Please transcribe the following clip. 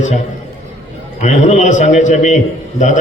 आणि म्हणून मला सांगायचं, मी दादा.